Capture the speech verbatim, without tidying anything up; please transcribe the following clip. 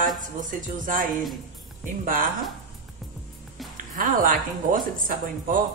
Se você de usar ele em barra, ralar, quem gosta de sabão em pó,